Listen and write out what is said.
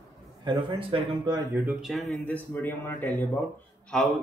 Hello friends, welcome to our YouTube channel. In this video I'm going to tell you about how